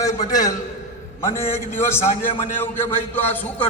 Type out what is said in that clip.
પટેલ મને એક દિવસ સાંજે મને એવું કે ભાઈ, તો આ શું કર?